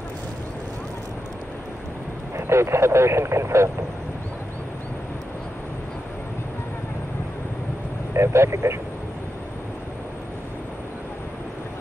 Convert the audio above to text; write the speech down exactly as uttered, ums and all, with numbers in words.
Stage separation confirmed. M VAC ignition.